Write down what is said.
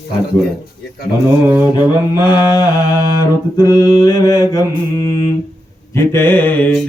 हात जोडा. मनोजवं मारुततुल्यवेगं जितेन्द्रियं.